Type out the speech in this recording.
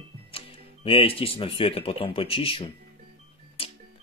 Но я, естественно, все это потом почищу.